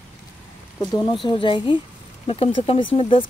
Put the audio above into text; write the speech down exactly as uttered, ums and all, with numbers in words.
तो दोनों से हो जाएगी। मैं कम से कम इसमें दस।